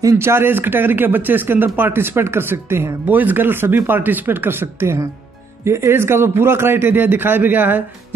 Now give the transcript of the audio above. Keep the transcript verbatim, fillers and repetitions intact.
इन चार age category के बच्चे इसके अंदर पार्टिसिपेट कर सकते हैं। बॉयज़, गर्ल्स सभी पार्टिसिपेट कर सकते हैं। ये एज का जो पूरा क्राइटेरिया दिखाया भी गया है।